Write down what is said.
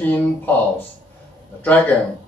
Pounds, Dragon.